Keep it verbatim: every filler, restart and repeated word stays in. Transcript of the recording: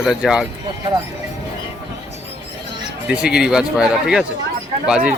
জাগ, দেশি গিরিবাজ পায়রা, ঠিক আছে? বাজির।